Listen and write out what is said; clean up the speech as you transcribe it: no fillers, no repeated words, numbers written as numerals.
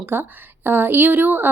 നോക്കുക. ഈ ഒരു